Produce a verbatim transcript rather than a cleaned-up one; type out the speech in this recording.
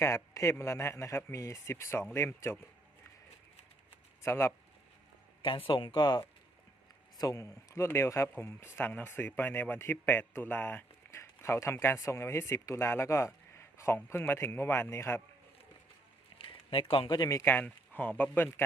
กาบเทพมรณะนะครับ มี สิบสอง เล่มจบ สำหรับ การส่งก็ ส่งรวดเร็วครับ ผมสั่งหนังสือไปในวันที่ แปด ตุลา เขาทำการส่งในวันที่ สิบ ตุลาแล้วก็ของเพิ่งมาถึงเมื่อวานนี้ครับ ในกล่องก็จะมีการห่อบับเบิ้ล